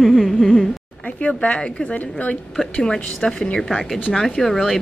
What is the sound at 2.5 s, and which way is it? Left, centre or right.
A woman's voice, centre.